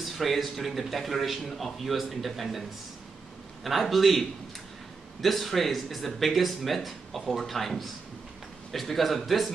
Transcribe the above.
Phrase during the Declaration of US Independence. And I believe this phrase is the biggest myth of our times. It's because of this